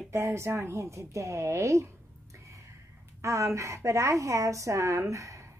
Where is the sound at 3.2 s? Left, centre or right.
Right.